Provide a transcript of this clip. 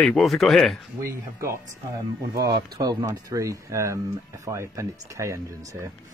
What have we got here? We have got one of our 1293 FI Appendix K engines here.